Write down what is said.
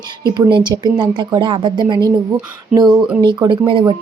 ఇప్పుడు నేను చెప్పిందంతా కూడా అబద్ధమని నువ్వు నీ కొడుకు మీద.